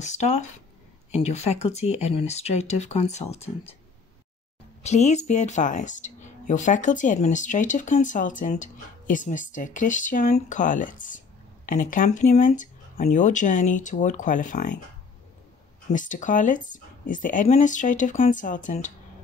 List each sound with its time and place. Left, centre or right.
0.0 s speech: left
4.8 s speech: left
15.9 s speech: left